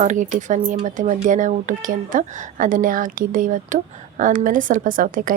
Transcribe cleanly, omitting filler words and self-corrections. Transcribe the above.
ಅವ್ರಿಗೆ ಟಿಫನ್ಗೆ ಮತ್ತು ಮಧ್ಯಾಹ್ನ ಊಟಕ್ಕೆ ಅಂತ ಅದನ್ನೇ ಹಾಕಿದ್ದೆ ಇವತ್ತು. ಆದಮೇಲೆ ಸ್ವಲ್ಪ ಸೌತೆಕಾಯಿ.